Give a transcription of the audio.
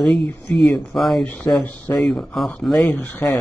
3, 4, 5, 6, 7, 8, 9 schermen.